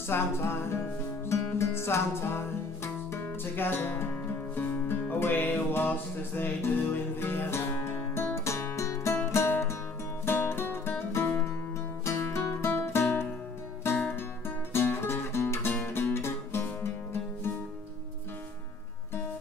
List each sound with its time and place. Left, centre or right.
0.1 s music: left
14.7 s music: left